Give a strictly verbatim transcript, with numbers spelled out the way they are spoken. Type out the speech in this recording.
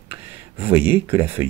Vous voyez que la feuille